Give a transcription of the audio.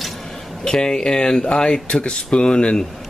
Okay, and I took a spoon and